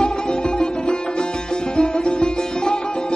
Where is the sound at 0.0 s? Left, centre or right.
Left.